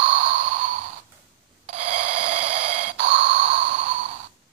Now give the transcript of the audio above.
(no speech)